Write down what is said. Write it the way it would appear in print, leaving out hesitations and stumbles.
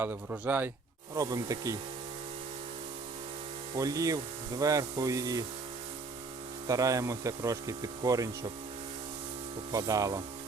Врожай. Робимо такий полів зверху і стараємося трошки під корінь, щоб попадало.